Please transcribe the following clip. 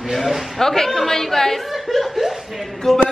Yeah. Okay, come on, you guys. Go back.